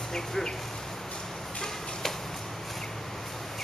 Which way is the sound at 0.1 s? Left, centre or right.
Centre.